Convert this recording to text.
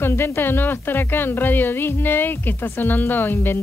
Contenta de nuevo estar acá en Radio Disney, que está sonando.